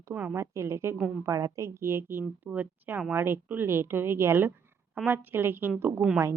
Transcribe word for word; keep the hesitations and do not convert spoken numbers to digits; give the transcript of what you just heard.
তো আমার ছেলেকে ঘুম পাড়াতে গিয়ে কিন্তু হচ্ছে আমার একটু লেট হয়ে গেল। আমার ছেলে কিন্তু ঘুমায়নি।